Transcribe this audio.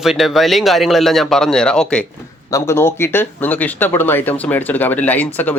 പിന്നെ വിലയും കാര്യങ്ങളെല്ലാം ഞാൻ പറഞ്ഞുതരാം. ഓക്കെ, നമുക്ക് നോക്കിയിട്ട് നിങ്ങൾക്ക് ഇഷ്ടപ്പെടുന്ന ഐറ്റംസ് മേടിച്ചെടുക്കാൻ പറ്റും. ലൈൻസ് ഒക്കെ.